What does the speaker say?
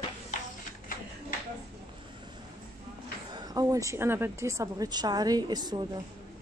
أول شي أنا بدي صبغة شعري السوداء.